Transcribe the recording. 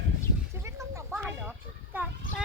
ชีวิตต้องกลับบ้านเหรอ กลับบ้